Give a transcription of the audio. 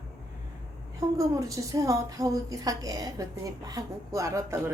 현금으로 주세요. 다우기 사게. 그랬더니 막 웃고 알았다.